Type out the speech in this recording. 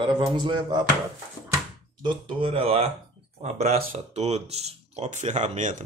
Agora vamos levar para doutora lá. Um abraço a todos. Compre ferramenta.